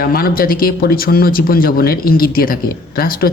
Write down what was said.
মানবজাতিকে পরিচ্ছন্ন জীবনযাপনের ইঙ্গিত দিয়ে থাকে। রাষ্ট্র।